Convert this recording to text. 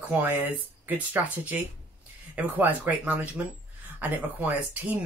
Requires good strategy, it requires great management, and it requires team.